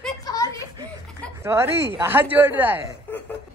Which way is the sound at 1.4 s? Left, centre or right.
Centre.